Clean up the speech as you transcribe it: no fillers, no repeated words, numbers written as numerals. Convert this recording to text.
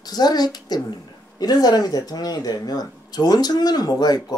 투사를 했기 때문입니다. 이런 사람이 대통령이 되면 좋은 측면은 뭐가 있고